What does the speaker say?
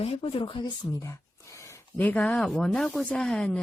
해보도록 하겠습니다. 내가 원하고자 하는